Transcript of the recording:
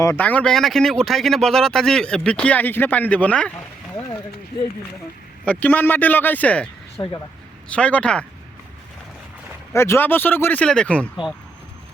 ডাঙৰ বেঙেনাখিনি উঠাই কিনে বজাৰত আজি বিকি আহি কিনে পানী দিব না? কিমান মাটি লগাইছে? 6 কঠা। 6 কঠা। এই যোৱা বছৰো কৰিছিলে দেখোন। হয়।